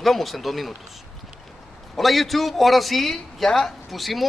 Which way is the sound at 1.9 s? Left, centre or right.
Centre.